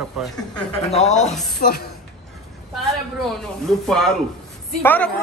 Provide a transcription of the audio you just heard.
Rapaz. Nossa! Para, Bruno. Não paro. Sim. Para, Bruno.